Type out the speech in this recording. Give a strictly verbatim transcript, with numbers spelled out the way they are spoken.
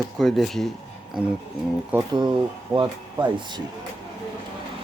করে দেখি আমি কত ওয়াট পাইছি।